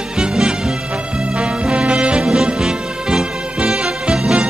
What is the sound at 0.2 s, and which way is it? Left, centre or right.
Music, centre.